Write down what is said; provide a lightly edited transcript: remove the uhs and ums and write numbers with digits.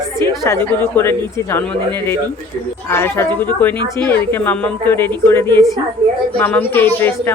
এসেছি, সাজুগুজু করে নিয়েছি, জন্মদিনে রেডি। আর সাজুগুজু করে নিয়েছি, এদিকে মাম্মামকেও রেডি করে দিয়েছি। মামামকে এই ড্রেসটা।